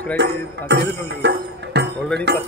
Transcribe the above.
Subscribe ചെയ്തിട്ടുണ്ടല്ലോ already.